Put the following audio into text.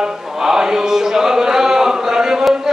आयुष्यमग्रं प्रतिबुद्धि।